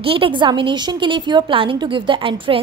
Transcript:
Gate examination के लिए if you are planning to give the entrance,